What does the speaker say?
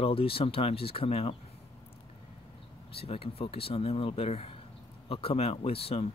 What I'll do sometimes is come out, see if I can focus on them a little better. I'll come out with some